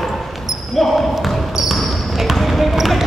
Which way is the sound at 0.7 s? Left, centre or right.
Centre.